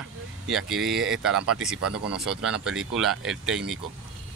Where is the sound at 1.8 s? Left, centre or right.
Right.